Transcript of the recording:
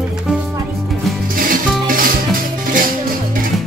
পারিস না।